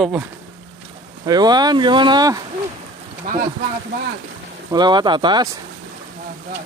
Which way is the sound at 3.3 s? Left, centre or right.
Right.